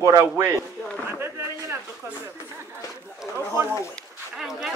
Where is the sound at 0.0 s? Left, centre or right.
Right.